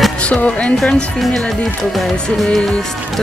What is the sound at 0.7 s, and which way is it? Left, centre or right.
Speech, centre.